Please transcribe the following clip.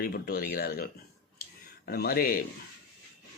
வழிபட்டு வருகிறார்கள். அந்த மாதிரி.